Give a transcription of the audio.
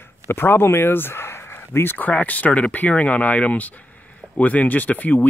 The problem is, these cracks started appearing on items within just a few weeks.